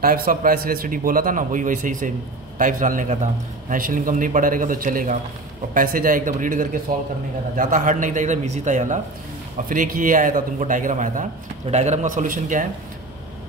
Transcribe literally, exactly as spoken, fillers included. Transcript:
Types of price elasticity बोला था ना, वही वैसे ही सेम टाइप्स डालने का था। नेशनल इनकम नहीं पड़ा रहेगा तो चलेगा। और पैसेज आया एकदम रीड करके सॉल्व करने का था, ज़्यादा हार्ड नहीं था, एकदम ईजी था ये वाला। और फिर एक ये आया था तुमको डायग्राम आया था, तो डायग्राम का सोल्यूशन क्या है?